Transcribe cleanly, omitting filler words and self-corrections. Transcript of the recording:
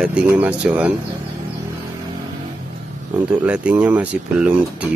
Lightingnya Mas Johan. Untuk lightingnya masih belum di.